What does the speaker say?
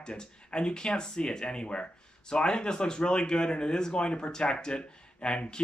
It, and you can't see it anywhere. So I think this looks really good, and it is going to protect it and keep